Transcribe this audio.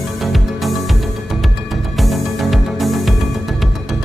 (no speech)